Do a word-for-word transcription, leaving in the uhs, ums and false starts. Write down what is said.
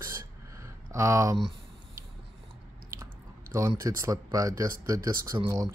Um, the limited slip uh, disc, the discs in the limited.